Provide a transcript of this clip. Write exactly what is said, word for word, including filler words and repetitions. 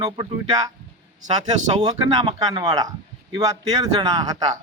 ઉપર તૂટ્યા, સાથે સૌહકના મકાનવાળા એવા તેર જણા હતા.